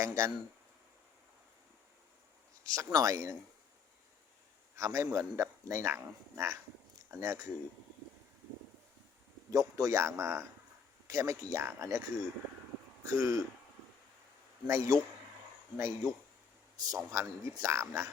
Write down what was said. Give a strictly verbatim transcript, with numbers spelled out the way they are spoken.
งกัน สักหน่อยหนึ่ง ทำให้เหมือนแบบในหนังนะ อันนี้คือ ยกตัวอย่างมาแค่ไม่กี่อย่าง อันนี้คือ คือ ในยุค ในยุค สองพันยี่สิบสาม นะ